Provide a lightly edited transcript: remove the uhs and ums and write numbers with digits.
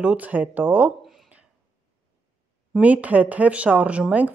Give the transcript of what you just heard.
Հետո մի թեթև շարժում ենք,